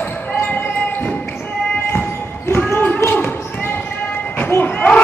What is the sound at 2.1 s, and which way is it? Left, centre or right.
Basketball bounce, left.